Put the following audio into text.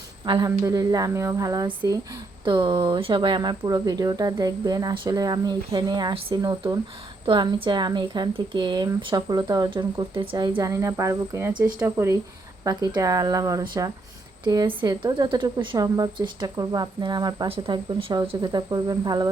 আলহামদুলিল্লাহ আমিও ভালো আছি। তো সবাই আমার পুরো ভিডিওটা দেখবেন। আসলে আমি এখানে আসছি নতুন, তো আমি চাই আমি এখান থেকে সফলতা অর্জন করতে চাই। জানি না পারবো কিনা, চেষ্টা করি, বাকিটা আল্লাহ ভরসা। ঠিক আছে, তো যতটুকু সম্ভব চেষ্টা করব। আপনারা আমার পাশে থাকবেন, সহযোগিতা করবেন, ভালোবাসা।